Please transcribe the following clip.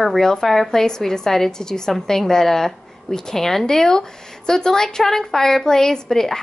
A real fireplace, we decided to do something that we can do. So it's an electronic fireplace, but it